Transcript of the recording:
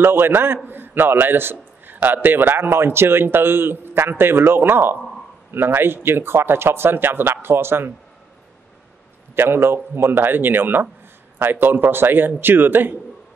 លោកឯណាណោះ ឥឡូវទេវតាមកអញ្ជើញទៅកាន់ទេវលោកណោះ ហ្នឹងហើយ យើងខាត់ថាឈប់សិន ចាំស្ដាប់ធម៌សិន។ អញ្ចឹងលោកមុនទៅហើយញាតិញោមណោះ ហើយកូនប្រុសស្រីគេជឿទេ។